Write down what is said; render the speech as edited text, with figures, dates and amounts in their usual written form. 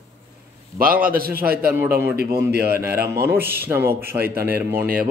বাংলাদেশে শয়তান মোটামুটি বন্দী হয় না, এরা মানুষ নামক শয়তানের মনে।